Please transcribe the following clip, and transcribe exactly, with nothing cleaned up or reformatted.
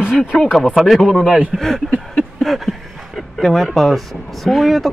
評価もされようのない。でもやっぱそそういうと。